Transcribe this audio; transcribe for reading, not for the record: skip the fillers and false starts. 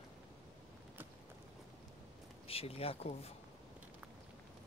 של יעקב.